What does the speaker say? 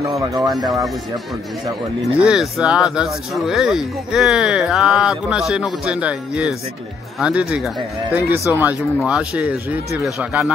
Vakawanda vakuziva producer Olin. Yes, ah, that's true. Hey, ah, kuna She nokutendai. Yes. Handitika. Thank you so much, munhu washe, zviitirwe zvakanaka.